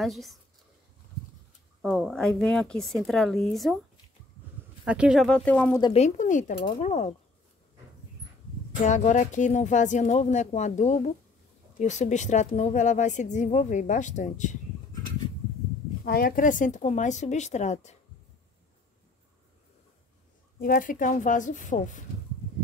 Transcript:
Ó, aí venho aqui, centralizo. Aqui já vai ter uma muda bem bonita, logo, logo. E agora aqui no vasinho novo, né, com adubo e o substrato novo, ela vai se desenvolver bastante. Aí acrescento com mais substrato. E vai ficar um vaso fofo.